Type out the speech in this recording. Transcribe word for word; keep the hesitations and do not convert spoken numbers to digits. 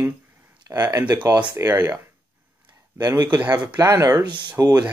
uh, in the cost area. Then we could have planners who would